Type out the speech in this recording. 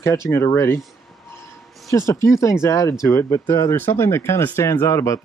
Catching it already. Just a few things added to it, but there's something that kind of stands out about